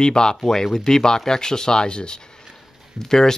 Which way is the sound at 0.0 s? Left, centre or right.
Left.